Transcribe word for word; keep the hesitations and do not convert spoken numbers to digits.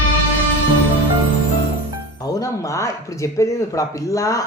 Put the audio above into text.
అవునమ్మా, ఇప్పుడు చెప్పేది ఇప్పుడు ఆ పిల్ల.